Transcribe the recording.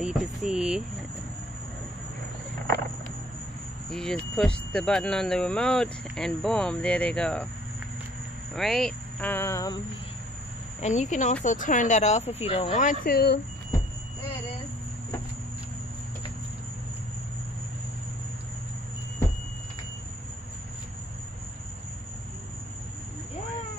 You can see, you just push the button on the remote and boom, there they go. Right? And you can also turn that off if you don't want to. There it is. Yeah.